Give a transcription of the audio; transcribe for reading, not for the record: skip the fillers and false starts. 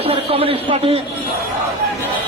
Communist party.